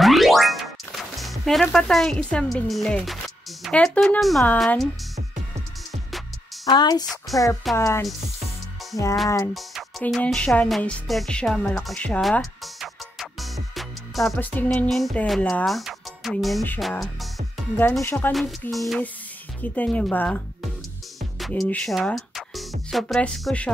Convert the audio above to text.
Meron pa tayong isang binili. Ito naman ay square pants. Yan. Ganyan siya, na-stretch siya, malaki siya. Tapos, tingnan nyo yung tela. Ganyan siya. Gano'n siya kanipis. Kita nyo ba? Yan siya. So, presko siya.